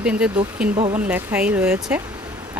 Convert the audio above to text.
যে দক্ষিণ ভবন লেখাই রয়েছে।